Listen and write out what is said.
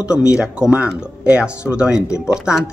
Mi raccomando, è assolutamente importante.